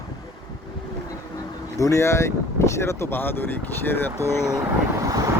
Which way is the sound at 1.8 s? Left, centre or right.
Left.